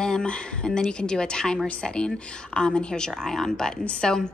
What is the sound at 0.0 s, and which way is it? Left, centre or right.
A woman's voice, left.